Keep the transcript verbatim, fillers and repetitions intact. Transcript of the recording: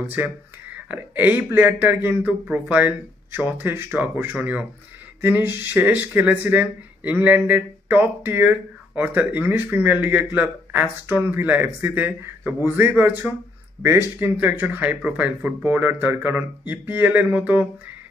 চলছে। আর এই প্লেয়ারটার কিন্তু প্রোফাইল যথেষ্ট আকর্ষণীয়। তিনি শেষ খেলেছিলেন ইংল্যান্ডের টপ টিয়ার অর্থাৎ ইংলিশ প্রিমিয়ার লিগের club Aston villa এফসিতে। তো বুঝতেই পারছো, বেশ কিন্তু একজন high profile footballer, তার কারণ ইপিএল এর মতো।